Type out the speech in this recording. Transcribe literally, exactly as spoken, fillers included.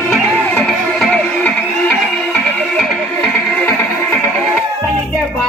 तनी के।